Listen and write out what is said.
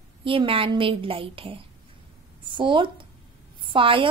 ये man made light है। Fourth, fire.